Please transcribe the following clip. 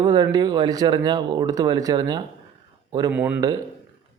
തണ്ടി വലിച്ചെറിഞ്ഞ, ഉടുത്ത് വലിച്ചെറിഞ്ഞ ഒരു മുണ്ട്.